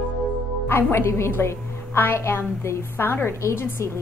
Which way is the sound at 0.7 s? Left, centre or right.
Left.